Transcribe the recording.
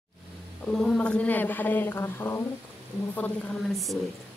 اللهم اغننا بحلالك عن حرامك وبفضلك عمن سواك.